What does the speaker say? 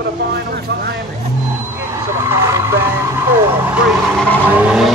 For the final time, into the final bend, 4, 3, 9.